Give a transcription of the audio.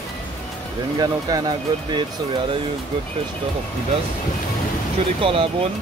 We didn't get no kind of good bait, so we had to use good fish to hook. We just through the collarbone.